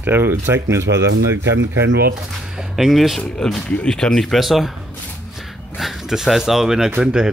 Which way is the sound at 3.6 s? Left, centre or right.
Centre.